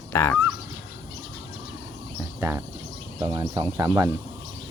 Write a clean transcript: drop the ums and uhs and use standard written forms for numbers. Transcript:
ตาก ประมาณ 2-3 วัน